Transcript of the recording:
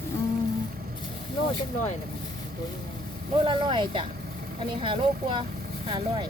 โลจักร้อยละมันตัวยังไง โลละ100จ้ะ อันนี้5 โลกว่า500